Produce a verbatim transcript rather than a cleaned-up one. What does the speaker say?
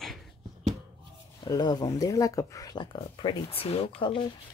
Love them. They're like a like a pretty teal color.